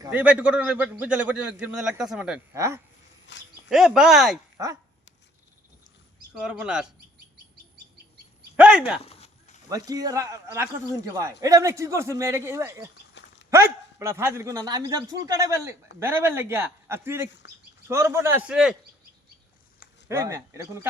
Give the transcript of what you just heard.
এই ভাই, একটু ঘটনা বুঝলে বুঝলে কিরম লাগতাছে মাটেন। হ্যাঁ। এ ভাই। হ্যাঁ। সর্বনাশ। হেই না। ভাই, কি রাখতেছেন কি ভাই? এটা আপনি কি করছেন মেয়ে? এটা কি? হেই বড় ফাজিল কোন না, আমি যাম চুল কাটাইবার বেড়াইবার লাগিয়া, আর তুই এটা সর্বনাশ রে। হেই না, এটা কোনো।